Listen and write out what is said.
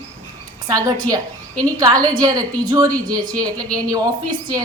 સાગઠિયા, એની કાલે જ્યારે તિજોરી જે છે, એટલે કે એની ઓફિસ છે.